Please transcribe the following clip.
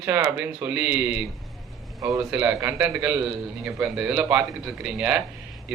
அப்படின்னு சொல்லி ஒரு சில கண்டென்ட்கள் நீங்கள் இப்போ இந்த இதில் பார்த்துக்கிட்டு இருக்கிறீங்க.